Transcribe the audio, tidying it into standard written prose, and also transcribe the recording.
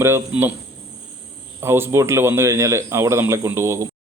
നിന്നും ഹൗസ് ബോട്ടിൽ വന്നു കഴിഞ്ഞാൽ അവിടെ നമ്മളെ കൊണ്ടുപോകും.